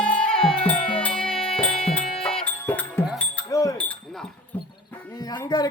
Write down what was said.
ஏய், என்ன? நீ எங்க?